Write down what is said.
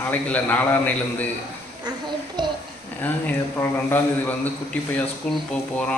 நாளைக்கு இல்லை, நாளான்னையிலேருந்து ஏப்ரல் 2ஆம் தேதி வந்து குட்டி பையன் ஸ்கூல் போக போகிறான்.